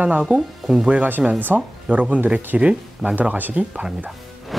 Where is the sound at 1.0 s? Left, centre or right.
Right.